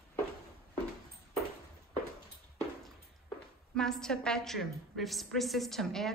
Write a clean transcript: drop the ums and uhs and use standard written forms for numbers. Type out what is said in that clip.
Master bedroom with split system air.